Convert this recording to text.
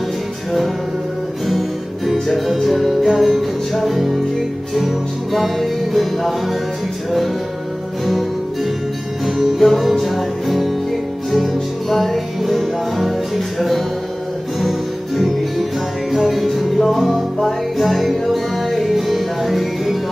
ที่เธอ ไม่เจอกันกับฉันคิดถึงฉันไหมเวลาที่เธอ เหงาใจ คิดถึงฉันไหมเวลาที่เธอ ไม่มีใครให้เธอล้อไปไหนแล้วไม่มีไหน